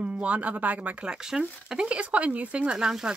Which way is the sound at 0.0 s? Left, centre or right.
Right.